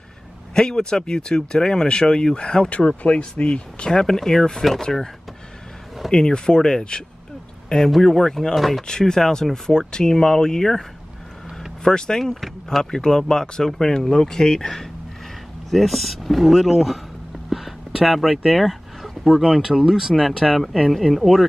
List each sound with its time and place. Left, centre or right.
0.6 s speech: centre
4.0 s speech: centre
6.1 s speech: centre
7.9 s speech: centre
8.8 s speech: centre
11.8 s speech: centre
17.5 s a sound: centre
19.2 s speech: centre